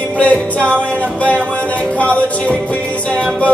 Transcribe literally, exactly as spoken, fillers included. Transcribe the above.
Play guitar in a band where they call the Chickpeas and.